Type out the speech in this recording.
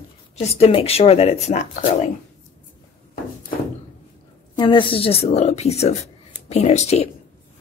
just to make sure that it's not curling. And this is just a little piece of painter's tape.